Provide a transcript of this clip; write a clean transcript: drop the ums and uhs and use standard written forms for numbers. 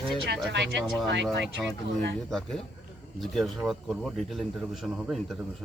এখন আমরা থানাতে নিয়ে গিয়ে তাকে জিজ্ঞাসাবাদ করব, ডিটেল ইন্টারোগেশন হবে। ইন্টারোগেশন।